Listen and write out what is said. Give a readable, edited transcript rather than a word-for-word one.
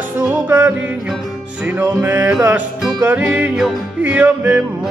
Tu cariño, si no me das tu cariño, yo me